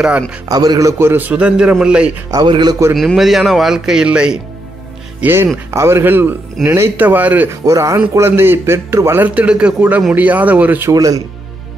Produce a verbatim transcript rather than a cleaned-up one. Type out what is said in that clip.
அவர்களுக்கு ஒரு சுதந்திரம் இல்லை, அவர்களுக்கு ஒரு நிம்மதியான வாழ்க்கை இல்லை. ஏன் அவர்கள் நினைத்தவாறு ஒரு ஆண் குழந்தையை பெற்று வளர்த்தெடுக்க கூட முடியாத ஒரு சூழல்.